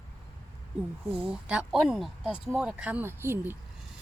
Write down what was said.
Uh, der er under. Der er små, der kommer helt vildt.